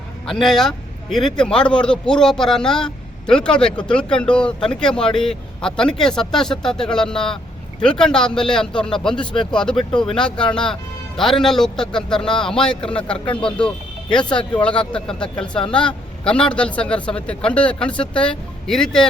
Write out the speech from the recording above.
ಅನ್ಯಾಯ. ಈ ರೀತಿ ಮಾಡಬಾರ್ದು. ಪೂರ್ವಾಪರನ ತಿಳ್ಕೊಳ್ಬೇಕು. ತಿಳ್ಕೊಂಡು ತನಿಖೆ ಮಾಡಿ, ಆ ತನಿಖೆ ಸತ್ಯಾಸತ್ಯತೆಗಳನ್ನು ತಿಳ್ಕೊಂಡಾದ್ಮೇಲೆ ಅಂಥವ್ರನ್ನ ಬಂಧಿಸಬೇಕು. ಅದು ಬಿಟ್ಟು ವಿನಾಕಾರಣ ದಾರಿನಲ್ಲಿ ಹೋಗ್ತಕ್ಕಂಥವ್ರನ್ನ, ಅಮಾಯಕರನ್ನ ಕರ್ಕೊಂಡು ಬಂದು ಕೇಸ್ ಹಾಕಿ ಒಳಗಾಗ್ತಕ್ಕಂಥ ಕೆಲಸನ ಕರ್ನಾಟಕ ದಲಿತ ಸಂಘರ್ಷ ಸಮಿತಿ ಖಂಡಿಸುತ್ತೆ. ಈ ರೀತಿ.